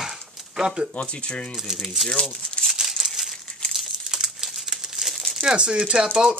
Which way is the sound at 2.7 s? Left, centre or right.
Centre.